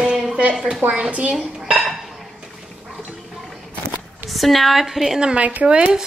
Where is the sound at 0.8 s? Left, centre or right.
Right.